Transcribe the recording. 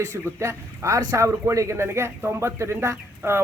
ಸಿಗುತ್ತೆ. 6,000 ಕೋಳಿಗೆ ನನಗೆ 90ರಿಂದ